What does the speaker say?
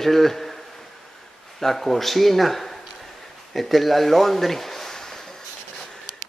Es la cocina, esta es la laundry.